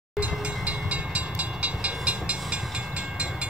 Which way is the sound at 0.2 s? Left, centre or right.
Centre.